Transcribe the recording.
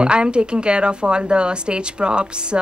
I'm taking care of all the stage props.